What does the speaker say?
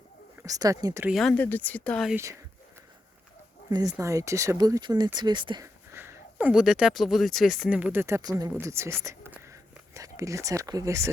Остатні троянди доцвітають. Не знаю, чи ще будуть вони цвісти. Ну, буде тепло, будуть цвісти, не буде тепло, не будуть цвісти. Так, біля церкви висаджено.